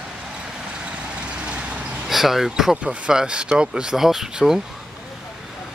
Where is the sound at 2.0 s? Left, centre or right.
Centre.